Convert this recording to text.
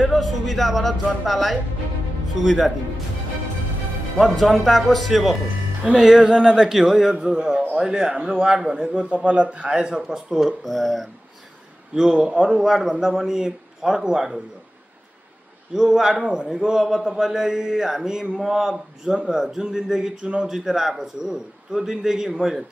मेरो सुविधाबाट जनतालाई सुविधा दिने, म जनताको सेवक हो। होइन, योजना त के हो, यो अहिले हाम्रो वार्ड भनेको तपाईँलाई थाहै छ कस्तो, यो अरू वार्डभन्दा पनि फरक वार्ड हो यो। यो वार्डमा भनेको अब तपाईँलाई म जुन दिनदेखि चुनाव जितेर आएको छु त्यो दिनदेखि मैले।